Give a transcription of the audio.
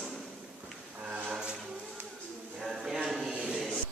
Now down here there's.